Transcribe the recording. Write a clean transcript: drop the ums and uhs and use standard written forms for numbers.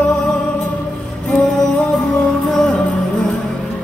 হব না।